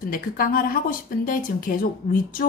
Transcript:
극강화를 하고 싶은데 지금 계속 위쪽.